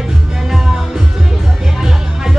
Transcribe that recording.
Kanang